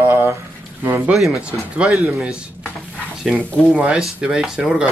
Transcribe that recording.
Mul on põhimõtteliselt valmis. Siin kuuma hästi väikse nurga.